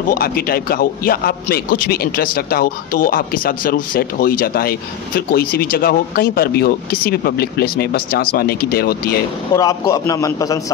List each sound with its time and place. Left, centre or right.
0.1 s a man's voice: left
9.5 s a man's voice: centre